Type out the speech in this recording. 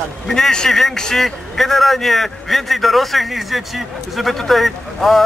Mniejsi, więksi, generalnie więcej dorosłych niż dzieci, żeby tutaj.